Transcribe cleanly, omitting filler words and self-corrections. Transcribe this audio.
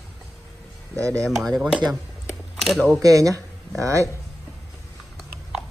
Để em mở cho các bác xem. Rất là ok nhá. Đấy.